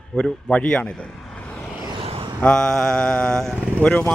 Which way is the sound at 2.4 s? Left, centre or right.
Centre.